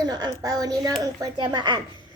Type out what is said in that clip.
น้องอังเปาวันนี้น้องอังเปาจะมาอ่าน